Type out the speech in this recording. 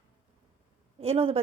இதில் வந்து.